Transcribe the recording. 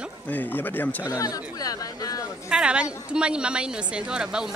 Yabadde ya mukyala ani? Kale tumanyi Mama Innocent ora.